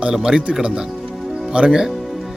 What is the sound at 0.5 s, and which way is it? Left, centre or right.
A man's voice, right.